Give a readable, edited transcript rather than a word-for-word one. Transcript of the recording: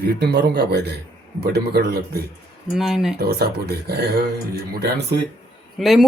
इथून मारून काय फायदा आहे? बटन काढू लागते. नाही नाही. तेव्हा साप होते काय हे मोठे आणसोय. लय.